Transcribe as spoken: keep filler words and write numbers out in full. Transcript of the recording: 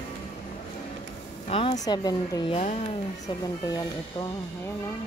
Ah, seven riyal. seven riyal ito. Ayan, oh.